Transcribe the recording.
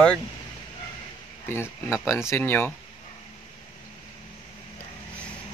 Napansin nyo.